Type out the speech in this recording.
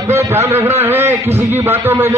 ध्यान रखना है, किसी की बातों में।